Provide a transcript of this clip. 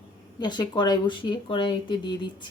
গ্যাসে কড়াই বসিয়ে কড়াইতে দিয়ে দিচ্ছি।